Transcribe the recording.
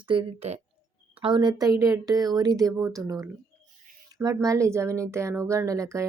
ದಿತ್ತೆ ಅವು ನೆತ್ತ ಇಡೆಟ್ ಒರಿದೆ ಪೋತುಂಡು ಅವ್ಲು. ಬಟ್ ಮಲ್ಲೆಜ್ಜಿ ಅವೆನ್ ಇತ್ತೆ ಯಾನ್ ಒಗ್ಗರಣೆ ಲೆಕ.